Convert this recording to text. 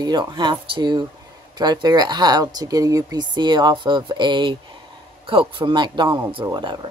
You don't have to try to figure out how to get a UPC off of a Coke from McDonald's or whatever.